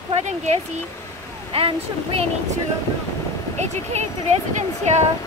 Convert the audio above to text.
KwaNdengezi and Shongweni to educate the residents here.